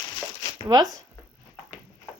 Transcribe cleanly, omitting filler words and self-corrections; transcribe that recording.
Was?